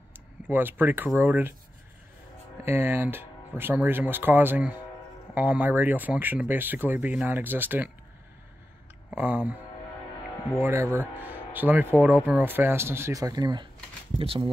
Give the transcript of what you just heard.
Was pretty corroded and for some reason was causing all my radio function to basically be non-existent. Whatever. So let me pull it open real fast and see if I can even get some.